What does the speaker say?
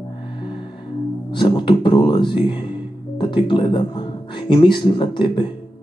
Samo tu prolazi da te gledam i mislim na tebe.